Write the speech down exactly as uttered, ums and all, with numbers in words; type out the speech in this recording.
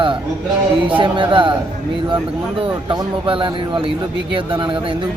ఈ విషయం మీద మీరు అంతకుముందు టౌన్ మొబైల్ అని వాళ్ళ ఇల్లు బీకేద్దాను కదా, ఎందుకు?